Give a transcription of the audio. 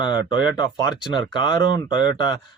Toyota Fortuner காரும் Toyota.